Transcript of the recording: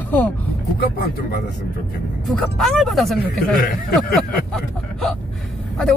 국가빵 좀 받았으면 좋겠네. 국가빵을 받았으면 좋겠어요. 아, 근데.